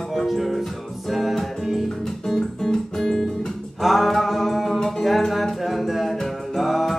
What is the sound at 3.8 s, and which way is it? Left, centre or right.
Music, centre.